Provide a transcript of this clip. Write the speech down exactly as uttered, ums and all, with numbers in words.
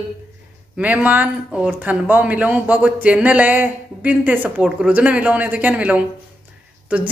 मेहमान और थनबाव मिलाऊं, बाको चैनल है बिन थे सपोर्ट करो जो ना मिलाऊं, नहीं तो क्या नहीं मिलाऊं। तो।